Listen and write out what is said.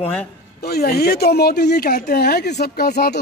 हैं। तो यही तो मोदी जी कहते हैं कि सबका साथ।